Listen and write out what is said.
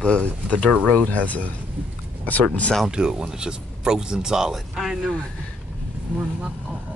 The dirt road has a certain sound to it when it's just frozen solid. I know it. More muffled.